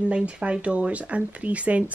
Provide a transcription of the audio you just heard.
$95.03.